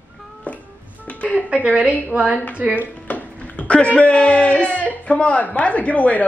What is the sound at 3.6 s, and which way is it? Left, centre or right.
A man's voice, left.